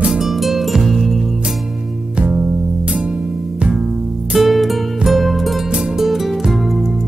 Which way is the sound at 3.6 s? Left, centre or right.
Centre.